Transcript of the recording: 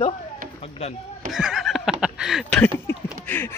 Hagdan.